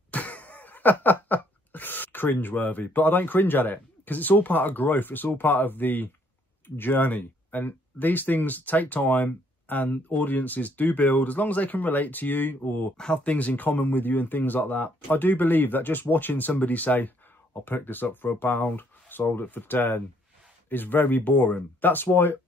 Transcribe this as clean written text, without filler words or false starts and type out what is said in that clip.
Cringe-worthy, but I don't cringe at it because it's all part of growth. It's all part of the journey, and these things take time, and audiences do build as long as they can relate to you or have things in common with you and things like that. I do believe that just watching somebody say, I picked this up for £1, sold it for 10, is very boring. That's why